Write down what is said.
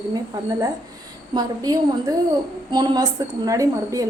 எதுவுமே பண்ணலை. மறுபடியும் வந்து 3 மாதத்துக்கு முன்னாடி மறுபடியும்.